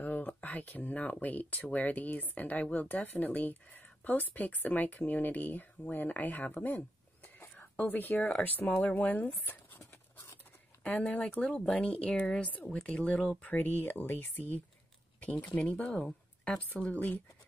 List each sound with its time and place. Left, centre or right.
0.0 s a sound: left
1.2 s speech: left
10.8 s speech: left